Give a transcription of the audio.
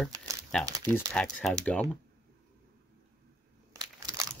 Now, these packs have gum.